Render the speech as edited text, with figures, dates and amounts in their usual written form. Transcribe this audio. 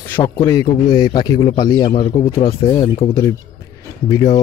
শখ করে এই পাখিগুলো পালি। আমার কবুতর আছে, আমি কবুতরের ভিডিও।